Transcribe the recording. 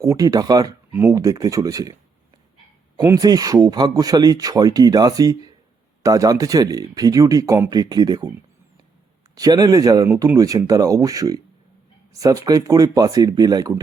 কোটি টাকার মুখ দেখতে চলেছে। কোন সেই সৌভাগ্যশালী ছয়টি রাশি তা জানতে চাইলে ভিডিওটি কমপ্লিটলি দেখুন। চ্যানেলে যারা নতুন রয়েছেন তারা অবশ্যই সাবস্ক্রাইব করে পাশের বেল আইকনটি।